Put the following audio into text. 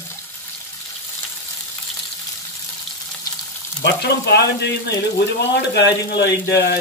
ഭക്ഷണം പാകം ചെയ്യുന്നതിൽ ഒരുപാട് കാര്യങ്ങൾ അതിന്റെ